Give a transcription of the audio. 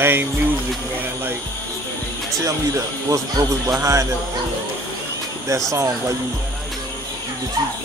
Main music, man. Like, tell me what was behind that song. Why did you?